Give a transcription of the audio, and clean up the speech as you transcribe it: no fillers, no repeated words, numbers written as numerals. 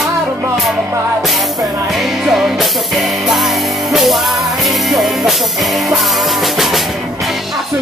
All of my life, and I ain't done nothing but lie. No, I ain't done nothing but lie. I said.